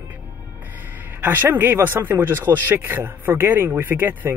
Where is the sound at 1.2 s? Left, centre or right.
Right.